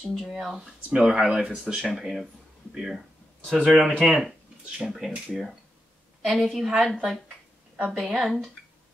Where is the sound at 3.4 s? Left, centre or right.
Centre.